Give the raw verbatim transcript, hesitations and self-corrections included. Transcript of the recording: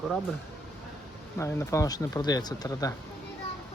Корабль. Ну, він, напевно, що не продається три D.